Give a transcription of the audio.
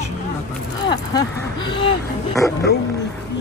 Non mi